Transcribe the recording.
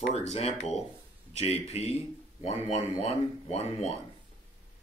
For example, JP 11111.